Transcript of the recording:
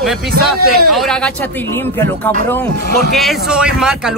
Me pisaste, ahora agáchate y límpialo, cabrón. Porque eso es marca.